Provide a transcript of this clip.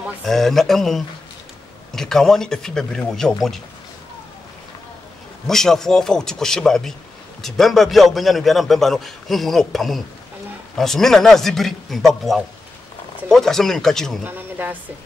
Na mmom nkekawa ne efi bebree wɔ yɛ wo body. Busuafoɔ fa wo ti kɔhyɛ baabi nti bɛmba bi a wobɛnya no bia na bɛmba no huhu no ɔpamo no. Nanso me Nana Azibiri mba boa wo. Wote asɛm no meka kyerɛ wo no.